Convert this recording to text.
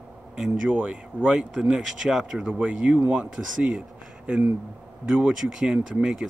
Enjoy. Write the next chapter the way you want to see it, and do what you can to make it.